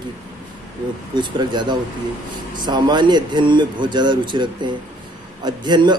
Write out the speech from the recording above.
की पूछ परख ज़्यादा होती है। सामान्य अध्ययन में बहुत ज़्यादा रुचि रखते हैं, अध्ययन में।